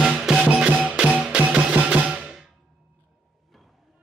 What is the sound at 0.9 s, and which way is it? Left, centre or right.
Music, right.